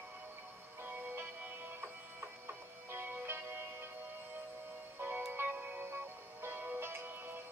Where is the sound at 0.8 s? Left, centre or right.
Right.